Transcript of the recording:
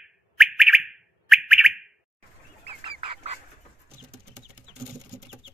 (no speech)